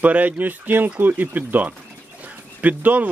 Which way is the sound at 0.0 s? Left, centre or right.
Right.